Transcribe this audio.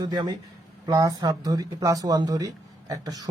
যদি আমি plus half ধরি, প্লাস ওয়ান ধরি, একটা।